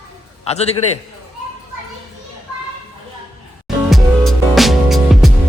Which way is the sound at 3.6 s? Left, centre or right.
Centre.